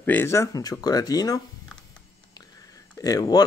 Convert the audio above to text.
Spesa, un cioccolatino e voilà.